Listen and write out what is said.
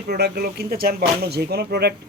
প্রোডাক্টগুলো কিনতে চান বা অন্য যে কোনো প্রোডাক্ট।